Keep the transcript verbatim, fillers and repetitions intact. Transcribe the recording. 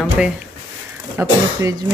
यहाँ पे अपने फ्रिज में।